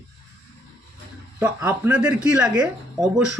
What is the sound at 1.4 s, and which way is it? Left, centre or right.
Speech, centre.